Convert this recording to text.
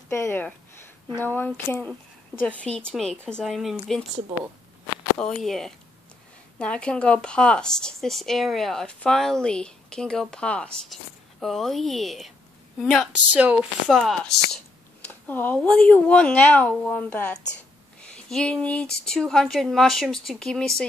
Better. No one can defeat me because I'm invincible. Oh yeah. Now I can go past this area. I finally can go past. Oh yeah. Not so fast. Oh, what do you want now, Wombat? You need 200 mushrooms to give me so